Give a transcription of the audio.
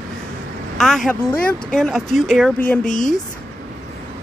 I have lived in a few Airbnbs.